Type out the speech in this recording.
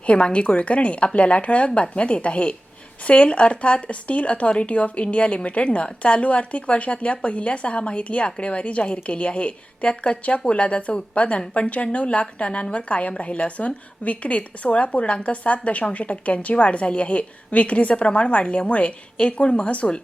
हेमांगी कुलकर्णी आपल्याला ठळक बातम्या देत आहे. सेल अर्थात steel authority of India लिमिटेडनं चालू आर्थिक वर्षातल्या पहिल्या सहामाहीतली आकडेवारी जाहीर केली आहे. त्यात कच्च्या पोलादाचं उत्पादन 95 लाख टनांवर कायम राहिलं असून विक्रीत 16.7 टक्क्यांची वाढ झाली आहे. विक्रीचं प्रमाण वाढल्यामुळे एकूण महसूल.